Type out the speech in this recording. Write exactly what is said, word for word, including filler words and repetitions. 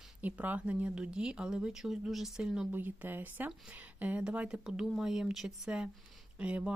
і прагнення до дій, але ви чогось дуже сильно боїтеся. Давайте подумаємо, чи це.